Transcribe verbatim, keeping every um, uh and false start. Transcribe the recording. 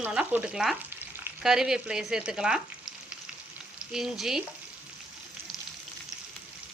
ஒன்றா போட்டுக்கலாம். கறிவேப்பிலையை சேர்த்துக்கலாம். இஞ்சி.